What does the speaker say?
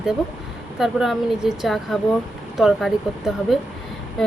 দেবো। তারপরে আমি নিজে চা খাবো, তরকারি করতে হবে।